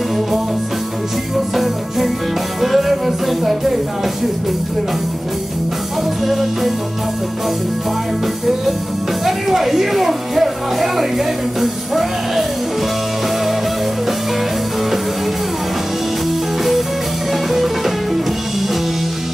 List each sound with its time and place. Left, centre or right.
1.5 s music: centre
6.2 s music: centre
9.2 s music: centre
17.3 s music: centre